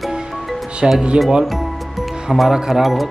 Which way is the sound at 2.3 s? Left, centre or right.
Centre.